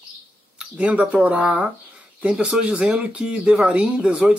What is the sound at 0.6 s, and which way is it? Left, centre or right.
Speech, centre.